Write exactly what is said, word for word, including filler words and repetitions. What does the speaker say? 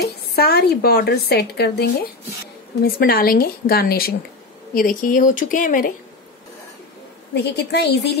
सारी border set कर देंगे। हम इसमें डालेंगे गार्निशिंग। ये देखिए ये हो चुके हैं मेरे। देखिए कितना इजीली।